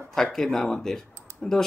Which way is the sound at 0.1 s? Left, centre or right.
Centre.